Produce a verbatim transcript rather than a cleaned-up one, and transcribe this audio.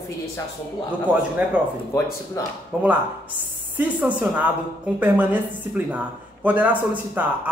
Conferir esse assunto lá. tá, Do código, né, prof? Do Código Disciplinar. Vamos lá. Se sancionado com permanência disciplinar, poderá solicitar